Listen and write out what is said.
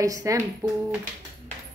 Shampoo.